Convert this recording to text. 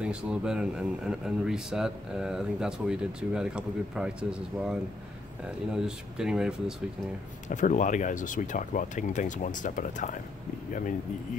Things a little bit and reset. I think that's what we did too. We had a couple of good practices as well, and just getting ready for this weekend here. I've heard a lot of guys this week talk about taking things one step at a time. I mean,